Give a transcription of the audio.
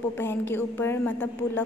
वो पहन के ऊपर मतलब पूरा।